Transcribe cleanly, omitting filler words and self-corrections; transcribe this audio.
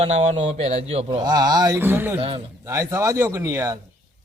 બનાવવાનો હોય પેલા જો બ્રો. હા, એક જણનો જ. નાય થવા દો કે નહીં યાર.